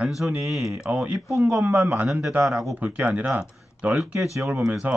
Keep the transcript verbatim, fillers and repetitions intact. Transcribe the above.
단순히 어, 이쁜 것만 많은 데다라고 볼 게 아니라 넓게 지역을 보면서.